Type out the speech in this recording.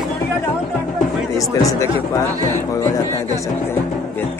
तो इस तरह से देखिए पार्क हो जाता है, देख सकते हैं।